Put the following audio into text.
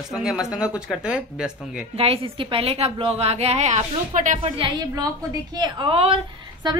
मस्त होंगे, मस्त होंगे, कुछ करते हुए व्यस्त होंगे। गाइस इसके पहले का ब्लॉग आ गया है, आप लोग फटाफट जाइए ब्लॉग को देखिए और सब।